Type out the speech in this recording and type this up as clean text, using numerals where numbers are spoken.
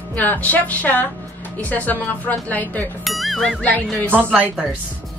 Nga chef siya, isa sa mga frontliners. Frontlighters.